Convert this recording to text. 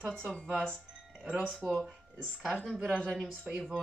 To, co w Was rosło z każdym wyrażeniem swojej woli.